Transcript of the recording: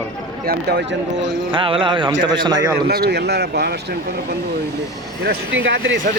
ಈ ಅಮಿತಾಬ್ ಬಚ್ಚನ್ದು ಇವ್ರು. ಅವೆಲ್ಲ ಅಮಿತಾಬ್ ಬಚ್ಚನ್ ಆಗ್ಯಾವಲ್ಲ. ಎಲ್ಲರೂ ಎಲ್ಲ ಭಾಳಷ್ಟು ಏನಪ್ಪ ಅಂದ್ರೆ ಬಂದು ಇಲ್ಲಿ ಎಲ್ಲ ಶೂಟಿಂಗ್ ಆದ್ರಿ ಸದ್.